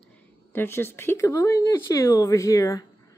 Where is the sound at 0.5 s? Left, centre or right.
Centre.